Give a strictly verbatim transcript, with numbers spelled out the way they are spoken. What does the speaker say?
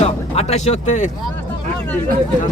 আঠাশশো।